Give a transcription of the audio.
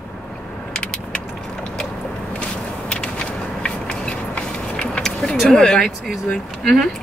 Pretty Two more bites easily.